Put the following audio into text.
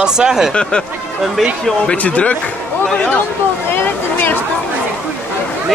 Zeggen? Een beetje Beetje druk. Overdompeld, eigenlijk is meer.